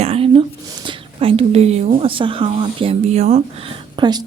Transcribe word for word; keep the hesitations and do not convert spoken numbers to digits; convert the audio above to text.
ရတယ်နော်။ Pile two လေးတွေကိုအစဟောင်းကပြန်ပြီးတော့ crush။